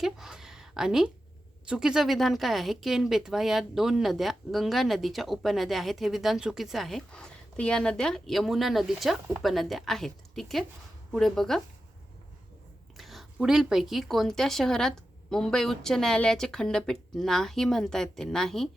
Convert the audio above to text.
आहे. आणि चुकीचं विधान काय आहे? केन बेतवा या दोन नद्या गंगा नदीच्या उपनद्या आहेत, हे विधान चुकीचं आहे. तर या नद्या यमुना नदीच्या उपनद्या आहेत. ठीक आहे. पुढे बघा, पुढीलपैकी कोणत्या शहरात मुंबई उच्च न्यायालयाचे खंडपीठ नाही म्हणता येते? नाही.